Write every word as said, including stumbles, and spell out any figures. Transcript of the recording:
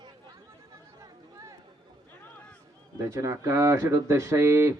দেখছেন আকাশের উদ্দেশ্যে।